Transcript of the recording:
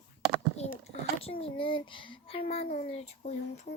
하준이는 8만 원을 주고 용품.